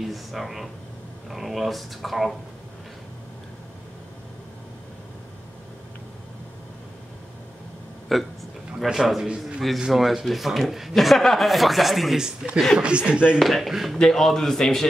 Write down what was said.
I don't know. I don't know what else to call them. Retro SBs. They just don't SBs. Fucking fucking sneakers. They all do the same shit.